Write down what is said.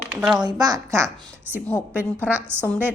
600 บาทค่ะ 16 เป็นพระสมเด็จ